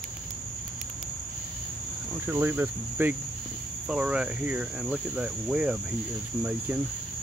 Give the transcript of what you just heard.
I want you to look at this big fella right here and look at that web he is making.